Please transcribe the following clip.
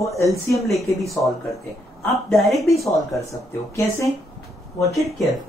LCM लेके भी solve करते हैं, आप डायरेक्ट भी सॉल्व कर सकते हो। कैसे? Watch it carefully.